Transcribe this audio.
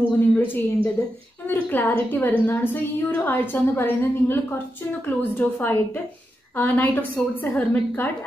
Move നിങ്ങൾ ചെയ്യേണ്ടത് എന്നൊരു ക്ലാരിറ്റി വരുന്നതാണ്. സോ ഈ ഒരു ആഴ്ച എന്ന് പറയുന്നത് നിങ്ങൾ കുറച്ചൊന്ന് ക്ലോസ്ഡ് ഓഫ് ആയിട്ട്, Knight of Swords, Hermit card.